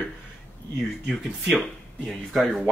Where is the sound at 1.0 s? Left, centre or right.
Centre.